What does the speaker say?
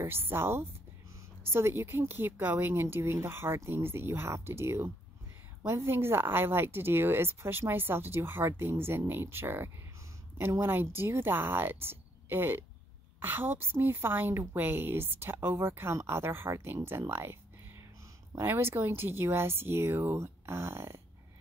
Yourself so that you can keep going and doing the hard things that you have to do. One of the things that I like to do is push myself to do hard things in nature. And when I do that, it helps me find ways to overcome other hard things in life. When I was going to USU,